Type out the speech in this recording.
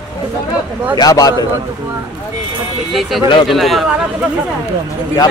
क्या बात है सर, दिल्ली से स्पेशल मिला था तुमको भी। आया। क्या?